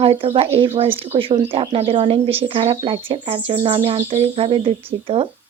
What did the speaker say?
হয়তোবা এই ভয়েসটুকু শুনতে আপনাদের অনেক বেশি খারাপ লাগছে, তার জন্য আমি আন্তরিকভাবে দুঃখিত।